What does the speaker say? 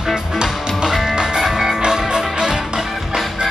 (no speech)